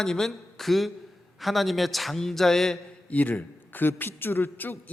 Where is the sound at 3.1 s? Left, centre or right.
Left.